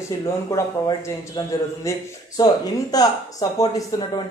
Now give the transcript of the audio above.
Loan కూడా provide చేయించడం జరుగుతుంది. సో ఇంత సపోర్ట్ ఇస్తున్నటువంటి